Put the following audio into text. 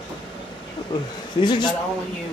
These are just. But only you.